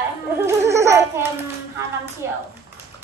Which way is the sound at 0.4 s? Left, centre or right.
Centre.